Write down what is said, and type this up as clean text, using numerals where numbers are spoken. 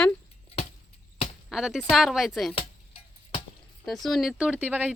आता ती सारवायचंय. तर सोनी तोडती बघा.